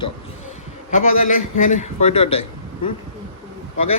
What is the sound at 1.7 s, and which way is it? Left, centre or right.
Speech, left.